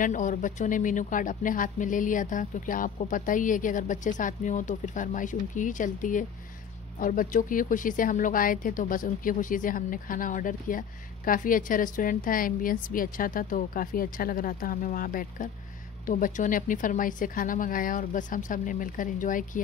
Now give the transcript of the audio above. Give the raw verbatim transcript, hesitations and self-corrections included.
और बच्चों ने मेनू कार्ड अपने हाथ में ले लिया था, क्योंकि आपको पता ही है कि अगर बच्चे साथ में हो तो फिर फरमाइश उनकी ही चलती है। और बच्चों की खुशी से हम लोग आए थे, तो बस उनकी खुशी से हमने खाना ऑर्डर किया। काफ़ी अच्छा रेस्टोरेंट था, एम्बियंस भी अच्छा था, तो काफ़ी अच्छा लग रहा था हमें वहाँ बैठकर। तो बच्चों ने अपनी फरमाइश से खाना मंगाया और बस हम सब ने मिलकर एंजॉय किया।